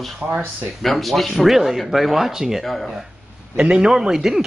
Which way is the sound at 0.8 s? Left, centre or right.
Centre.